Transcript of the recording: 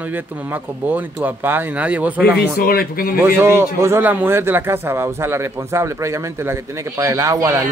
No vive tu mamá con vos, ni tu papá, ni nadie. Vos sos la sola, ¿y por qué no me habías dicho? Vos sos la mujer de la casa, va, o sea, la responsable prácticamente, la que tiene que pagar el agua, la